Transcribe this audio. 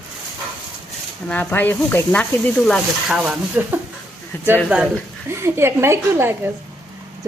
અને આ ભાઈએ શું કંઈક નાખી દીધું લાગે છે ખાવાનું, જરદાળુ એક નાખ્યું લાગે છે.